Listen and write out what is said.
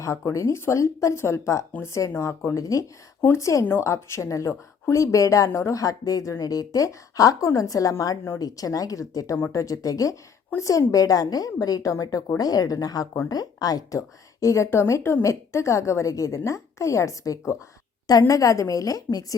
ಹಾಕ್ಕೊಂಡಿದ್ದೀನಿ. ಸ್ವಲ್ಪ ಸ್ವಲ್ಪ ಹುಣಸೆಹಣ್ಣು ಹಾಕ್ಕೊಂಡಿದ್ದೀನಿ. ಹುಣಸೆಹಣ್ಣು ಆಪ್ಷನಲ್ಲು, ಹುಳಿ ಬೇಡ ಅನ್ನೋರು ಹಾಕದೇ ಇದ್ರೂ ನಡೆಯುತ್ತೆ. ಹಾಕ್ಕೊಂಡು ಒಂದ್ಸಲ ಮಾಡಿ ನೋಡಿ, ಚೆನ್ನಾಗಿರುತ್ತೆ ಟೊಮೊಟೊ ಜೊತೆಗೆ. ಹುಣಸೆಹಣ್ಣು ಬೇಡ ಅಂದರೆ ಬರೀ ಟೊಮೆಟೊ ಕೂಡ ಎರಡನ್ನ ಹಾಕ್ಕೊಂಡ್ರೆ ಆಯಿತು. ಈಗ ಟೊಮೆಟೊ ಮೆತ್ತಗಾಗೋವರೆಗೆ ಇದನ್ನು ಕೈಯಾಡಿಸ್ಬೇಕು. ತಣ್ಣಗಾದ ಮೇಲೆ ಮಿಕ್ಸಿ.